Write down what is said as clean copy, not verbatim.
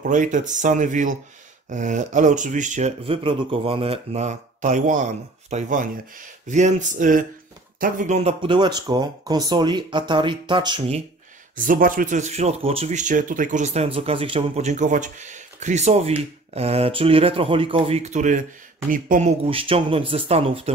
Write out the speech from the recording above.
Incorporated, Sunnyvale, ale oczywiście wyprodukowane na Tajwan, w Tajwanie. Więc tak wygląda pudełeczko konsoli Atari Touch Me. Zobaczmy, co jest w środku. Oczywiście tutaj, korzystając z okazji, chciałbym podziękować Chrisowi, czyli Retroholikowi, który mi pomógł ściągnąć ze Stanów tę